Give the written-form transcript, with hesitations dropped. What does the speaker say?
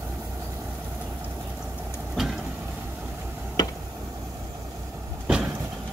(no speech)